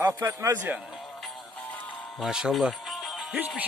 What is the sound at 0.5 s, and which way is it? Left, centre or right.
Speech, right.